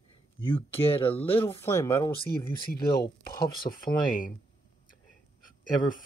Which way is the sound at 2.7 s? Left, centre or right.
Left.